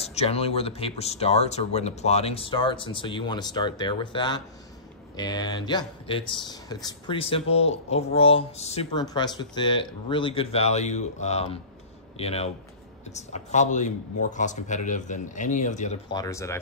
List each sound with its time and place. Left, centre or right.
0.0 s a man's voice: centre